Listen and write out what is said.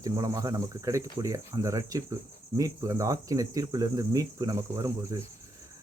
மூலமாக நமக்கு கிடைக்கக்கூடிய அந்த ரட்சிப்பு, மீட்பு, அந்த ஆக்கினை தீர்ப்பிலிருந்து மீட்பு நமக்கு வரும்போது.